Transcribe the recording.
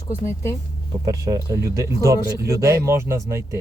Знайти. По-перше, людей, добре, людей Хороших людей. можна знайти.